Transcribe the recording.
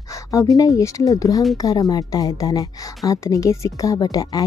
ಆ ವಿನಯ್ ಎಷ್ಟೆಲ್ಲ ದುರಹಂಕಾರ ಮಾಡ್ತಾ ಇದ್ದಾನೆ, ಆತನಿಗೆ ಸಿಕ್ಕಾಪಟ್ಟೆ.